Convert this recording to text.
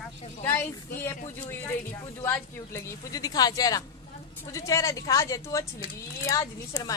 Guys ये पूजू हुई ready. पूजू आज क्यूट लगी। पूजू दिखा चेहरा, पूजू चेहरा दिखा जे तू अच्छी लगी, ये आज नहीं शर्मा।